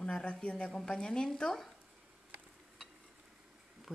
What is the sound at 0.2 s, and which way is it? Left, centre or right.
Speech, left.